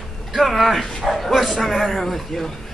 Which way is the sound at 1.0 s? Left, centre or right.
Centre.